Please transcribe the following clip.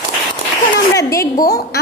এখন আমরা দেখব।